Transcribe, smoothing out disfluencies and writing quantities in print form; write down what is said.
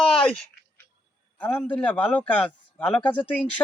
আলহামদুলিল্লাহ, ভালো কাজ, ভালো কাজে তো।